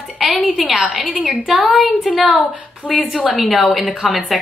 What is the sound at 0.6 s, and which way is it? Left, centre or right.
Speech, right.